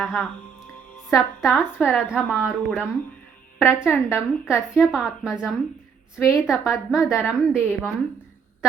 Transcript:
సప్తాశ్వరథమారూఢం ప్రచండం కశ్యపాత్మజం శ్వేతపద్మధరం దేవం.